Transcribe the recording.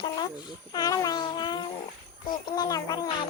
നാടൻ ജീപ്പിന്റെ നമ്പർ ഞാൻ.